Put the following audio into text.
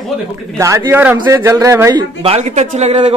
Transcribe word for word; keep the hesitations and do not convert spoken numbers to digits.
दादी और हमसे जल रहे हैं भाई, बाल कितने अच्छे लग रहे हैं देखो।